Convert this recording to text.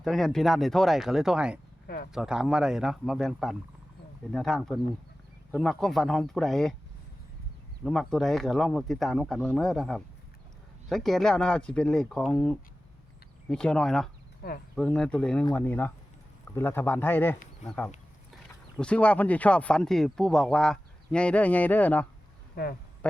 จังเห็นพี่นัทนี่โทรได้ก็เลยโทรให้ ค่ะ สอบถามมาได้เนาะมาแบ่งปัน เป็นแนวทางเพิ่น เพิ่นมักความฝันของผู้ใด หรือมักตัวใดก็ลองมาติดตามนำกันเบิ่งเด้อนะครับ สังเกตแล้วนะครับสิเป็นเลขของ มีเขียวน้อยเนาะ ค่ะ เบิ่งในตัวเลขในงวดนี้เนาะ ก็เป็นรัฐบาลไทยเด้นะครับ รู้สึกว่าเพิ่นจะชอบฝันที่ปู่บอกว่าใหญ่เด้อใหญ่เด้อเนาะ ค่ะ ไป